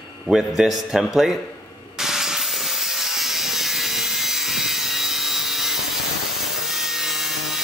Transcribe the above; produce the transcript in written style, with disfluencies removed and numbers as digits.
With this template.